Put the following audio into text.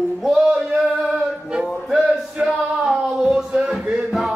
Mojego teścia żegna.